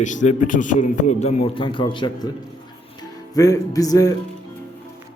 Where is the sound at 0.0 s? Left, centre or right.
Left.